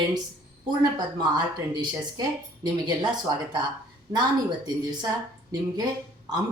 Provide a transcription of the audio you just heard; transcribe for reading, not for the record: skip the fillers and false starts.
Friends, Poorna Padma art and ಡಿಶಸ್ಗೆ ನಿಮಗೆಲ್ಲ ಸ್ವಾಗತ. ನಾನು ಇವತ್ತಿನ ದಿವಸ ನಿಮಗೆ.